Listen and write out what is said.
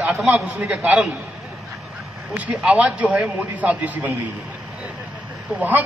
आत्मा घुसने के कारण उसकी आवाज जो है मोदी साहब जैसी बन गई है। तो वहां।